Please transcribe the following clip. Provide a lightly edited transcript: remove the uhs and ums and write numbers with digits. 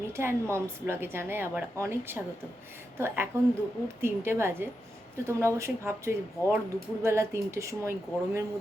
Mitha and moms ব্লগে জানাই আবার অনেক স্বাগত। তো এখন দুপুর 3টে বাজে। তো তোমরা অবশ্যই ভাবছো যে ভর দুপুরবেলা 3টের সময় গরমের মধ্যে।